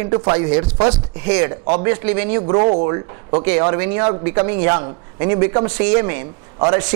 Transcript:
Into five heads. First head, obviously when you grow old, okay, or when you are becoming young, when you become CMA or a